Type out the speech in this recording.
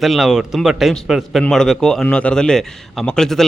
ನಾವು ತುಂಬ time spend ಮಾಡಬೇಕು ಅನ್ನೋ ಥರದಲ್ಲಿ ಆ ಮಕ್ಕಳ ಜೊತೆ.